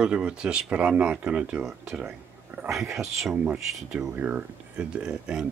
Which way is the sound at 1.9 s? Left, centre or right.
Centre.